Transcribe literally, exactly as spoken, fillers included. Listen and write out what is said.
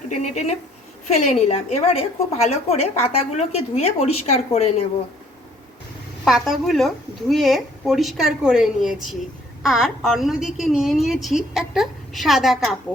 টেনে টেনে ফেলে নিলাম। এবারে খুব ভালো করে পাতাগুলোকে ধুয়ে পরিষ্কার করে নেব। পাতাগুলো ধুয়ে পরিষ্কার করে নিয়েছি। আর অন্যদিকে নিয়ে নিয়েছি একটা সাদা কাপড়।